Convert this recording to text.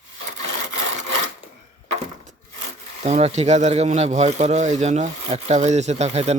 তোমরা ঠিকাদারকে মনে হয় ভয় করো, এই জন্য একটা বেজেছে তা খাইতে।